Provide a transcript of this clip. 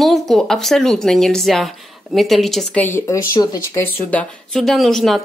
Абсолютно нельзя металлической щеточкой сюда. Сюда нужна